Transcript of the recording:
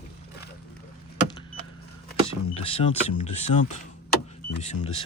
70, 70, 80.